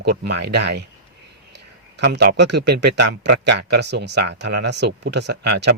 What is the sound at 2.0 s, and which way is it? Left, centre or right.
Speech, right.